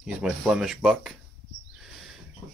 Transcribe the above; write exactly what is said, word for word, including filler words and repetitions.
He's my Flemish buck.